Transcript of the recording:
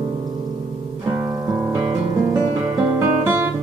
(no speech)